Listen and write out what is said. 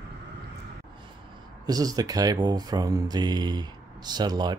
This is the cable from the satellite